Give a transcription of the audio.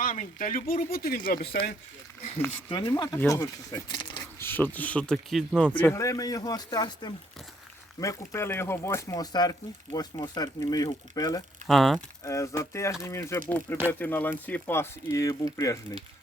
Камінь, та любу роботу він зробить. Це, то нема такого, що це. Що такі, ну це. Пригли ми його з тестем. Ми купили його 8 серпня. 8 серпня ми його купили. Ага. За тиждень він вже був прибитий на ланці, пас і був прижений.